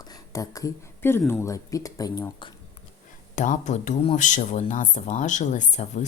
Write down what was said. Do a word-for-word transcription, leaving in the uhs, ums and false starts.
Таки пірнула під пеньок. Та, подумавши, вона зважилася.